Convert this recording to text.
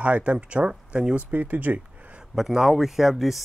High temperature, then use PETG. But now we have this